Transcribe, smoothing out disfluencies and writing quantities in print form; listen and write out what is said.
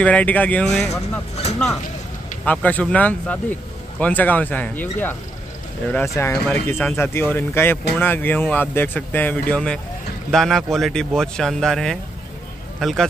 Variety का गेहूं है। आपका शुभ नाम? सादिक। कौन सा गांव से आए हैं? येवरा से आए हमारे किसान साथी। और इनका ये पूर्णा गेहूं आप देख सकते हैं वीडियो में, दाना क्वालिटी बहुत शानदार है, हल्का।